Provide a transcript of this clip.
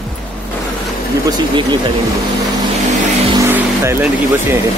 ये बसें देख ली थाईलैंड की बसें हैं।